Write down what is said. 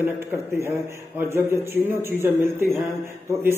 Connect करती है। और जब ये तीनों चीज़ें मिलती हैं तो इस।